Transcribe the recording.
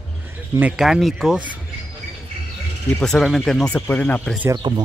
Mecánicos. Y pues obviamente no se pueden apreciar como